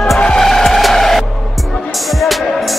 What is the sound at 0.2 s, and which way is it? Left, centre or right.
Vehicle, centre.